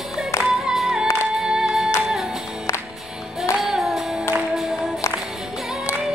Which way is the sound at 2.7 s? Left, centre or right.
Left.